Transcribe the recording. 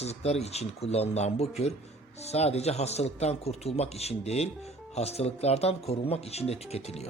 Rahatsızlıkları için kullanılan bu kür sadece hastalıktan kurtulmak için değil, hastalıklardan korunmak için de tüketiliyor.